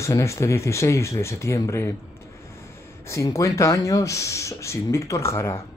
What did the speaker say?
En este 16 de septiembre, 50 años sin Víctor Jara.